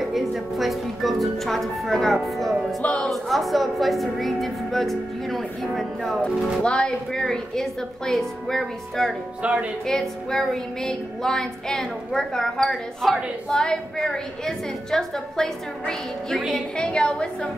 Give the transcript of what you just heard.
Is the place we go to try to figure out flows. It's also a place to read different books you don't even know. Library is the place where we started. It's where we make lines and work our hardest. Library isn't just a place to read. You can hang out with some